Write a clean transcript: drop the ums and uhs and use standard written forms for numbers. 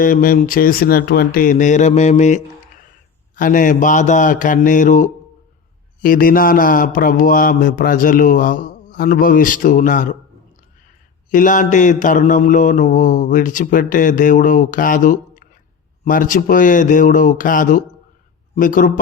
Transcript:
మేము చేసినటువంటి నేరమేమి అనే బాధ, కన్నీరు ఈ దినాన ప్రభువా మీ ప్రజలు అనుభవిస్తూ ఉన్నారు. ఇలాంటి తరుణంలో నువ్వు విడిచిపెట్టే దేవుడవు కాదు, మర్చిపోయే దేవుడవు కాదు. మీ కృప.